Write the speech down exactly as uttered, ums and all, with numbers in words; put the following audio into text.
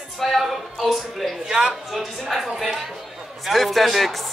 Zwei Jahre ausgeblendet. Ja. So, die sind einfach weg. Es hilft ja nichts.